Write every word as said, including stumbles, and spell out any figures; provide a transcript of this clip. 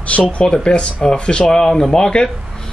So-called the best uh, fish oil on the market.